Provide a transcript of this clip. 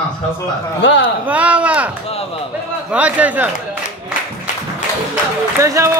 سوکھا۔ واہ۔ واہ واہ۔ واہ، واہ، واہ۔ واہ چوہدری صاحب۔ چوہدری صاحب۔